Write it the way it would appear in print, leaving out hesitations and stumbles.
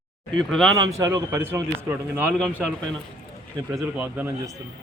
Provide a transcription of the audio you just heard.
ఇవి ప్రధాన అంశాలు. ఒక పరిశ్రమ తీసుకురావడం, ఈ 4 అంశాలపైన నేను ప్రజలకు వాగ్దానం చేస్తున్నాను.